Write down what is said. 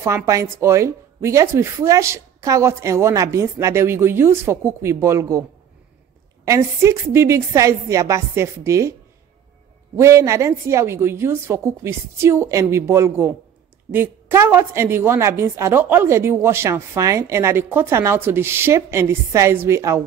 1 paynt ɔyl. Wi gɛt wi frɛsh karɔt ɛn rɔna bins, na dɛn wi go yuz fɔ kuk wi bɔlgɔ. Ɛn siks big big sayz yabas sɛf de, we na dɛn tin ya wi go yuz fɔ kuk wi stiu ɛn wi bɔlgɔ. Di karɔt ɛn di rɔna bins, a dɔn ɔlrɛdi was am fayn ɛn a de kɔt am naw to di shep ɛn di sayz we a